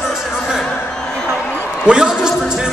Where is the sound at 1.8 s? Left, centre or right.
Centre.